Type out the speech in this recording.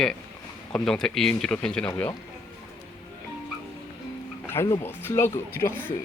네, 검정색 AMG로 변신하고요. 다이노봇 슬러그 디럭스.